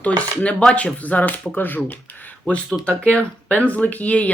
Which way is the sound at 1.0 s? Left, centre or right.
Left.